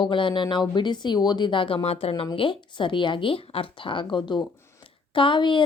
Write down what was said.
ಅವುಗಳನ್ನು ನಾವು ಬಿಡಿಸಿ ಓದಿದಾಗ ಮಾತ್ರ ನಮಗೆ ಸರಿಯಾಗಿ ಅರ್ಥ ಆಗೋದು. ಕಾವೇರಿ.